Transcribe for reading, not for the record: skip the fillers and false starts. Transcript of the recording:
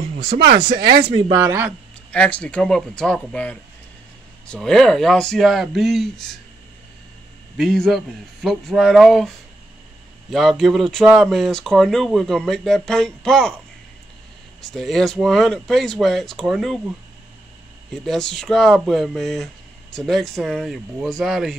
When somebody asked me about it, I actually come up and talk about it. So here, y'all see how it beads? Beads up and floats right off. Y'all give it a try, man. It's Carnauba gonna make that paint pop. It's the S100 Paste Wax, Carnauba. Hit that subscribe button, man. Till next time, your boy's out of here.